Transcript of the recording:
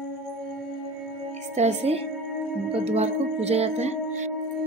इस तरह से हम लोग का द्वार को पूजा जाता है।